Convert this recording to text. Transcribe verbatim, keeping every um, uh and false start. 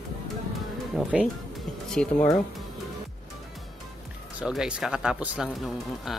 Okay, see you tomorrow. So guys, kakatapos lang nung uh,